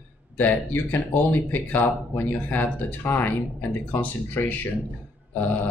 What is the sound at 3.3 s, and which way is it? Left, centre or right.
Speech, left.